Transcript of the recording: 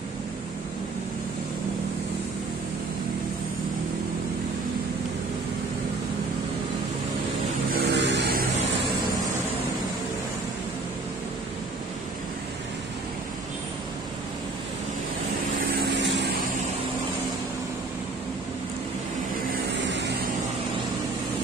(no speech)